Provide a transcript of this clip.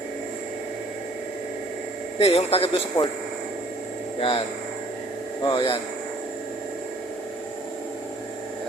Hindi, yung takip doon sa port. Yan. Oh, yan.